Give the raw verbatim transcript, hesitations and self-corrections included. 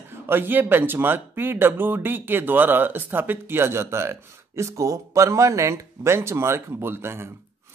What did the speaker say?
और ये benchmark P W D के द्वारा स्थापित किया जाता है। इसको परमानेंट बेंचमार्क बोलते हैं।